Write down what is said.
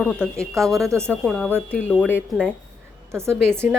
होतात, एकावरच असं कोणावरती लोड येत नाही. तसं बेसिना.